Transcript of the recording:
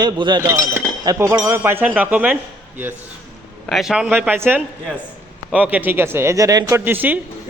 বুঝাই দেওয়া হলো। প্রপারভাবে পাইছেন ডকুমেন্ট? ইয়েস। শাওন ভাই পাইছেন? ইয়েস। ওকে, ঠিক আছে। এই যে রেনকোট দিছি।